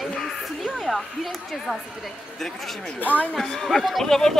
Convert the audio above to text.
Siliyor ya. 1'e 3 cezası direkt. Direkt 3 kişi mi eliyor? Aynen. Burada.